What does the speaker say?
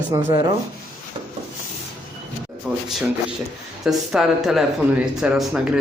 Jest na zero. Odciągaj się. To jest stary telefon, więc teraz nagrywam.